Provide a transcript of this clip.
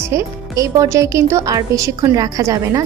এই পর্যায়ে কিন্তু আর বেশিক্ষণ রাখা যাবে না।